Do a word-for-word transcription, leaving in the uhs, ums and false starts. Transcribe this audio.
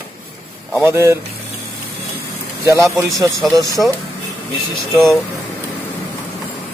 আমাদের জেলা পরিষদ সদস্য বিশিষ্ট।